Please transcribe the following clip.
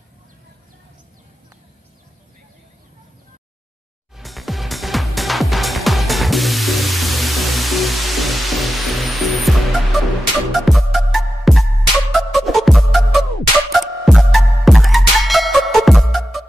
(no speech)